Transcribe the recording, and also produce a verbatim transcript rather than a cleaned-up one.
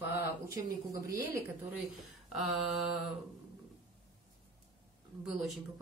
По учебнику Габриэли, который э, был очень популярен.